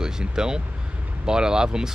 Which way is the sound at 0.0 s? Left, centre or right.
Centre.